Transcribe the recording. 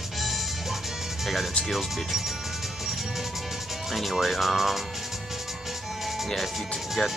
I got them skills, bitch. Anyway, yeah, if you got